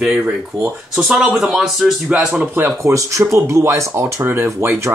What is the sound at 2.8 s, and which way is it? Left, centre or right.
Speech, right.